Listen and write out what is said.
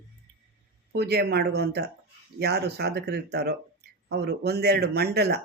ಪೂಜೆ ಮಾಡುವಂಥ ಯಾರು ಸಾಧಕರಿರ್ತಾರೋ ಅವರು ಒಂದೆರಡು ಮಂಡಲ.